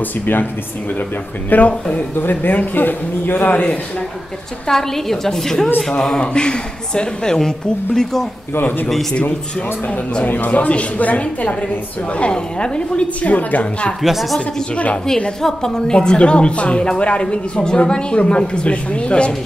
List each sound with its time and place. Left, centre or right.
0.2 s a man's voice: left
1.5 s a man's voice: left
4.6 s speech: centre
8.5 s a man's voice: left
10.2 s a woman's voice: left
14.0 s speech: centre
14.4 s a woman's voice: left